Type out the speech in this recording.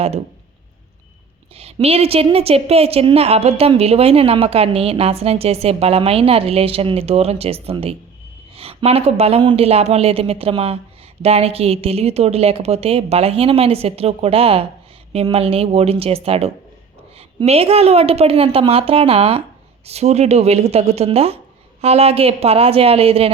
కాదు. మీరు చెప్పే చిన్న అబద్ధం విలువైన నమ్మకాన్ని నాశనం చేసే బలమైన రిలేషన్ని దూరం చేస్తుంది. మనకు బలం ఉండి లాభం లేదు మిత్రమా, దానికి తెలివి తోడు లేకపోతే బలహీనమైన శత్రువు కూడా మిమ్మల్ని ఓడించేస్తాడు. మేఘాలు అడ్డుపడినంత మాత్రాన సూర్యుడు వెలుగు తగ్గుతుందా? అలాగే పరాజయాలు ఎదురైన.